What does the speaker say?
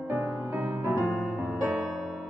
(no speech)